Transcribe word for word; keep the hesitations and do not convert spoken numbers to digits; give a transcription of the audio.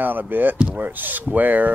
A bit to where it's square.